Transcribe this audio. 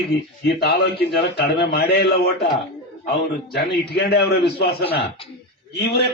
ಈ ತಾಲೂಕಿನ ಜನ ಕಡಿಮೆ ಮಾಡೇ ಇಲ್ಲ ಓಟ. ಅವರು ಜನ ಇಟ್ಕೊಂಡೆ ಅವರ ವಿಶ್ವಾಸನ ಇವರೇ.